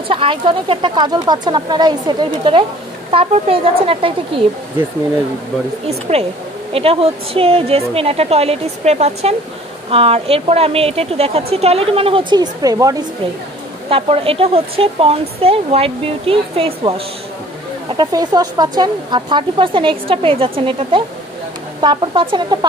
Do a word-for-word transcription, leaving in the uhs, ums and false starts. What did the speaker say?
আচ্ছা, আইকনিক একটা কাজল পাচ্ছেন আপনারা এই সেটের ভিতরে। তারপর পেয়ে যাচ্ছেন একটা, এটা কি? জেসমিনের বডি স্প্রে, এটা হচ্ছে জেসমিন একটা টয়লেট স্প্রে পাচ্ছেন। আর এরপর আমি এটা একটু দেখাচ্ছি, টয়লেট মানে হচ্ছে spray, body spray. তারপর এটা হচ্ছে পন্ডসের white beauty face wash, একটা ফেস ওয়াশ পাচ্ছেন আর thirty percent extra পেয়ে যাচ্ছেন এটাতে। তারপর পাচ্ছেন একটা।